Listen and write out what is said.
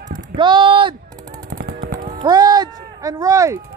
God, French, and right.